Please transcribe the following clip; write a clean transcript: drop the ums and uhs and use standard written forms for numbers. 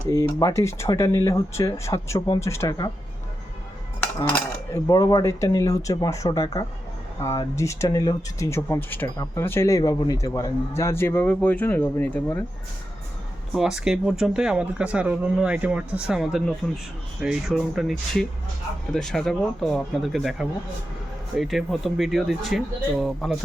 এই বাটি 6টা নিলে হচ্ছে 750 টাকা, আর বড় বাটিটা নিলে হচ্ছে 500 টাকা, আর ডিশটা নিলে হচ্ছে 350 টাকা। আপনারা চাইলে এভাবে নিতে পারেন, যার যেভাবে প্রয়োজন এভাবে নিতে পারেন। তো আজকে এই পর্যন্তই। আমাদের কাছে আরও অন্য আইটেম আসতেছে, আমাদের নতুন এই শোরুমটা নিচ্ছি, এদের সাজাবো, তো আপনাদেরকে দেখাবো। তো এটাই প্রথম ভিডিও দিচ্ছি, তো ভালো।